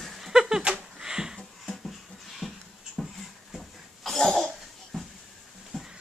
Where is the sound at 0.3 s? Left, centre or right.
Centre.